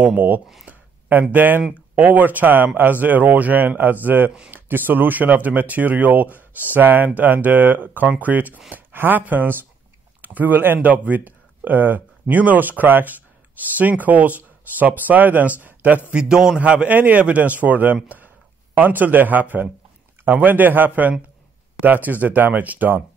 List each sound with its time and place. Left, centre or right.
0.0 s speech: right
0.7 s a sound: right
1.3 s speech: right